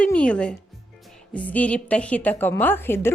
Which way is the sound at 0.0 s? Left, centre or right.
Centre.